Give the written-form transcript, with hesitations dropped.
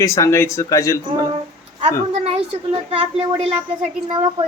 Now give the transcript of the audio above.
काही सांगायचं काजल तुम्हाला? आपण जर नाही शिकलो तर आपले वडील आपल्यासाठी नवा.